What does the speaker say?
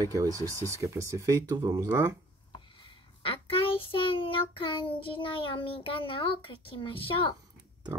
Que é o exercício que é para ser feito? Vamos lá. 赤い線の漢字の読み仮名を書きましょう。 Tá.